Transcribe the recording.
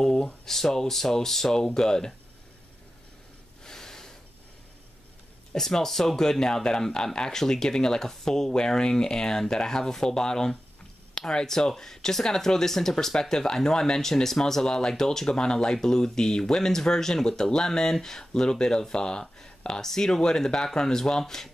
So, so, so good. It smells so good now that I'm actually giving it like a full wearing and that I have a full bottle. All right, so just to kind of throw this into perspective, I know I mentioned it smells a lot like Dolce & Gabbana Light Blue, the women's version with the lemon, a little bit of cedarwood in the background as well.